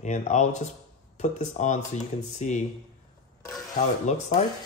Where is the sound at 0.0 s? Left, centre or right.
Left.